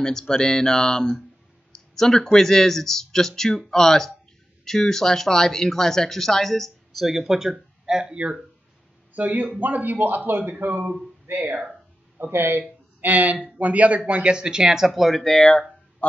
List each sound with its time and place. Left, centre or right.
0.0 s speech: centre; by 8.4 s right
9.1 s speech: right
11.3 s speech: right; by 14.9 s centre
14.9 s speech: centre
16.0 s fowl: left